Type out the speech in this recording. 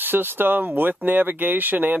System with navigation and